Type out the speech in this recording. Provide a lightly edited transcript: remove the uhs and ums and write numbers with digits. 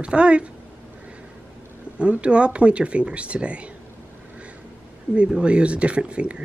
5. I'll do all pointer fingers today. Maybe we'll use a different finger.